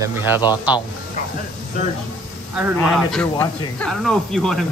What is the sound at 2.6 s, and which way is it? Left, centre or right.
Speech, centre.